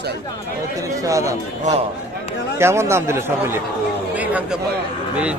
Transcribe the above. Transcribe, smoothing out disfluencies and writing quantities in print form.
35 টাকা দাম। কেমন দাম দিল সব মিলিয়ে? 20।